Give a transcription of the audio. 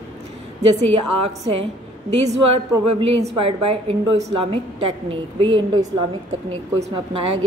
जैसे ये आर्क्स हैं, these were probably inspired by Indo Islamic technique. भाई इंडो इस्लामिक तकनीक को इसमें अपनाया गया।